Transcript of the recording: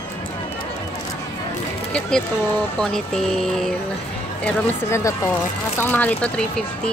Cute nito, ponytail. Pero mas maganda to. Kaso ang mahal ito, 350.